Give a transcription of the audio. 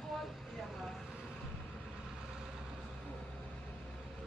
Iya, Mas.